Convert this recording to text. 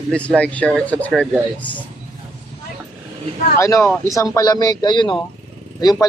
Please like, share, and subscribe, guys. Ano, isang palamig, ayun oh. Ayun.